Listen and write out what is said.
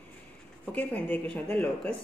Okay, find the equation of the locus.